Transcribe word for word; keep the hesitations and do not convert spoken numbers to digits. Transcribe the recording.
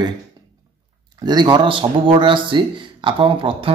ଯଦି ଘରର ସବୁ ବୋର୍ଡ଼ରେ ଆସିଛି, ଆପଣ ପ୍ରଥମେ।